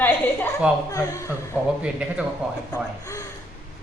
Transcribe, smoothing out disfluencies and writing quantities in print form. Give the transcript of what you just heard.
กรอก ข้อยกรอกบ่เป็นเด้ เขาเจ้าก็กรอกให้ข้อย